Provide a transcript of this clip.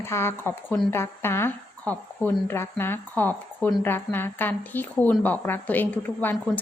ค่ะขอบคุณรักนะ ขอบคุณรักนะ ขอบคุณรักนะ การที่คุณบอกรักตัวเองทุกๆวันคุณ